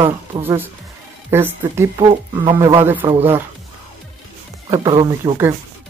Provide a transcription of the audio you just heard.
Entonces, este tipo no me va a defraudar. Ay, perdón, me equivoqué.